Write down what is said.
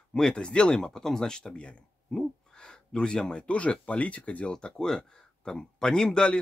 Мы это сделаем, а потом, значит, объявим. Ну, друзья мои, тоже политика, дело такое. Там по ним дали.